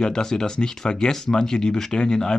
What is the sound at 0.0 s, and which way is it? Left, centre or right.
Speech, centre.